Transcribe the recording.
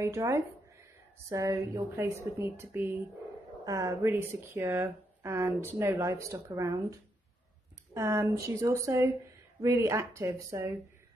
Drive, so your place would need to be really secure and no livestock around. She's also really active, so